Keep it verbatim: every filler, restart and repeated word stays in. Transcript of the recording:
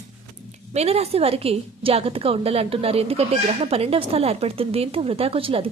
మీనరాశి వారికి జాగ్రత్తగా ఉండాలంటున్నారు. ఎందుకంటే గ్రహణం పన్నెండవ స్థానంలో ఏర్పడుతుంది. దీంతో వృధా ఖర్చులు.